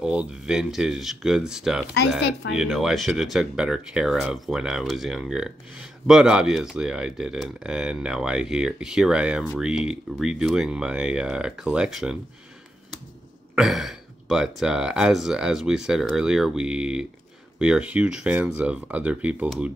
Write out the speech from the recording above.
Old vintage good stuff that, you know, I should have took better care of when I was younger. But obviously I didn't, and now here I am redoing my collection. But as we said earlier, we are huge fans of other people who